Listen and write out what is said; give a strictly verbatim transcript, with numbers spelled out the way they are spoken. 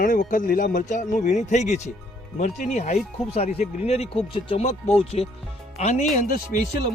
ત્રણેય વખત લીલા મરચાંનું વીણી થઈ ગઈ છે. મરચીની હાઈટ ખૂબ સારી છે, ગ્રીનરી ખૂબ છે, ચમક બહુ છે. આની અંદર સ્પેશિયલ.